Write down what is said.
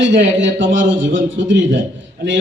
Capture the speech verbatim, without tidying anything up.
જાય એટલે તમારું જીવન સુધરી જાય અને.